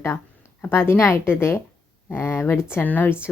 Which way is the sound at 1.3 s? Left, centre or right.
Left.